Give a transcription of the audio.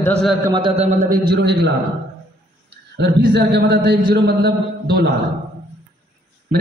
10,000 कमाता था मतलब 1 0 1 लाख, अगर 20,000 कमाता था 1 0 मतलब 2 लाख।